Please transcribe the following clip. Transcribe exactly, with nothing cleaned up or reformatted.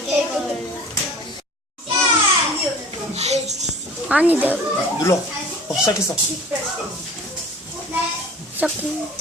아니, 내가 눌러. 어, 시작했어. 시작.